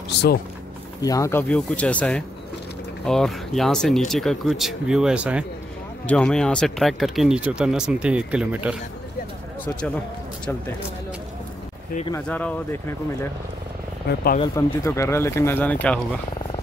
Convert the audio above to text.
सो यहाँ का व्यू कुछ ऐसा है और यहाँ से नीचे का कुछ व्यू ऐसा है जो हमें यहाँ से ट्रैक करके नीचे उतरना समथिंग 1 किलोमीटर। सो चलो चलते हैं। एक नज़ारा और देखने को मिलेगा। मैं पागलपंती तो कर रहा लेकिन न जाने क्या होगा।